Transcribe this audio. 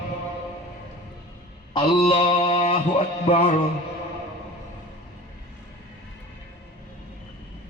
Allah Akbar.